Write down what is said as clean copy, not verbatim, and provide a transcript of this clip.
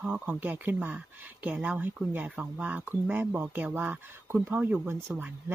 พ่อของแกขึ้นมา แกเล่าให้คุณยายฟังว่าคุณแม่บอกแกว่าคุณพ่ออยู่บนสวรรค์